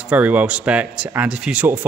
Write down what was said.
Very well spec'd, and if you sort of